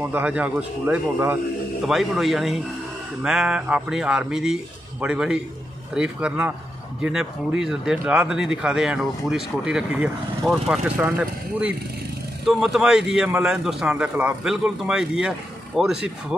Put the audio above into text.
पौंदा हा जां कोई स्कूलै च पौंदा हा, तबाही पनोई जानी ही। ते में अपनी आर्मी दी बड़ी बड़ी तारीफ करना, जि'नें पूरी दिन रात नहीं दिक्खा दे हैन, ओह् पूरी सिक्योरिटी रक्खी दी ऐ। और पाकिस्तान ने पूरी धुम्म धमाई दी ऐ, मतलब हिंदुस्तान दे खिलाफ बिल्कुल धमाई दी ऐ। और इसी।